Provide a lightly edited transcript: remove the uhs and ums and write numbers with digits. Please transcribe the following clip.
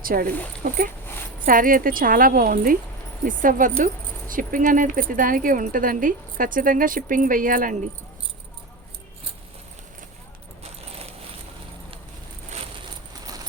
ఇచ్చాడు. ఓకే, శారీ అయితే చాలా బాగుంది, మిస్ అవ్వద్దు. షిప్పింగ్ అనేది ప్రతిదానికి ఉంటుందండి, ఖచ్చితంగా షిప్పింగ్ వెయ్యాలండి.